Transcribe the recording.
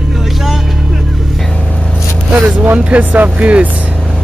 That is one pissed off goose.